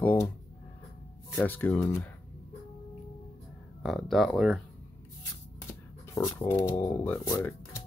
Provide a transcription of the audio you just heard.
Pull, Cascoon, Dottler, Torkoal, Litwick,